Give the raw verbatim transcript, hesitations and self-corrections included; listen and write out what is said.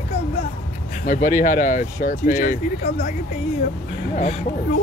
Come back. My buddy had a Sharpay. Do you trust me to come back and pay you? Yeah, of course.